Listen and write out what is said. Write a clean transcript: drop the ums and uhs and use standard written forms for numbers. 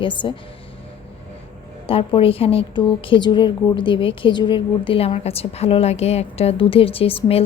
গেছে। তারপর এখানে একটু খেজুরের গুড় দিবে। খেজুরের গুড় দিলে আমার কাছে ভালো লাগে, একটা দুধের যে স্মেল।